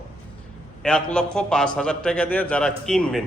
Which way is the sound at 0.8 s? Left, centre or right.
Centre.